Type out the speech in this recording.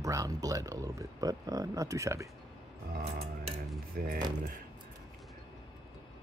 Brown bled a little bit, but not too shabby. And then